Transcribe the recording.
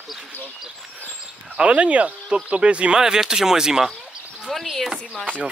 Ale není, to je zima, jak to, že mu je zima? On je zima. Jo,